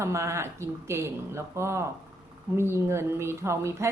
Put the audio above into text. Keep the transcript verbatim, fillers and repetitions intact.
ทำมาหากินเก่ง แล้วก็ มีเงินมีทองมีไพ่